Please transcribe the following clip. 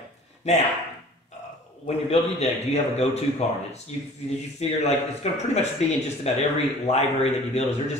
Now, when you're building your deck, do you have a go-to card? You figure like it's going to pretty much be in just about every library that you build. Is there just